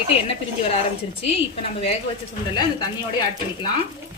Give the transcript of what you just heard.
எண்ணெய் பிரிஞ்சு வர ஆரம்பிச்சிருச்சு. இப்போ நம்ம வேக வச்ச சுண்டலை அந்த தண்ணியோடய ஆட் பண்ணிக்கலாம்.